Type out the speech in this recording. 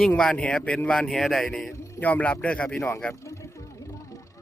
ยิ่งหว่านแหเป็นหว่านแหใดนี่ยอมรับเด้อครับพี่น้องครับ